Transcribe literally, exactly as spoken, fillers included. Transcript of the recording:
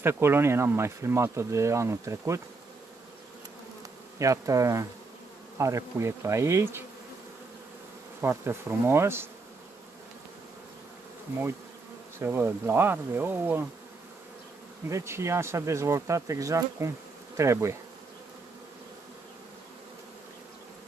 Această colonie n-am mai filmat-o de anul trecut. Iată, are puietul aici. Foarte frumos. Mă uit să văd larve, ouă. Deci ea s-a dezvoltat exact cum trebuie.